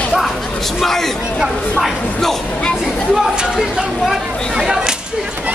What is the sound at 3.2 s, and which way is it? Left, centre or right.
Speech, centre.